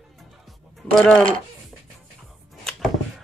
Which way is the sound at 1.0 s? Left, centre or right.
Left.